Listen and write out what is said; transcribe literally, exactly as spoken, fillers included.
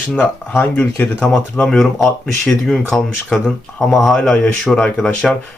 Dışında hangi ülkede tam hatırlamıyorum. altmış yedi gün kalmış kadın ama hala yaşıyor arkadaşlar.